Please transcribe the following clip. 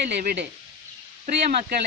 എവിടെ? പ്രിയ മക്കളെ.